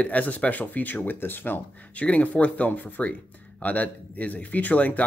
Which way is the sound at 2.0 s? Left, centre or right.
Left.